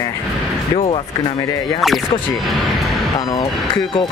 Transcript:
量は少なめで、やはり少し空港。